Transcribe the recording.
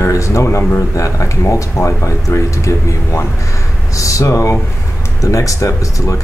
There is no number that I can multiply by 3 to give me 1. So the next step is to look